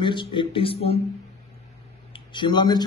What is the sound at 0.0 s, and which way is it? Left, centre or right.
A man's voice, centre.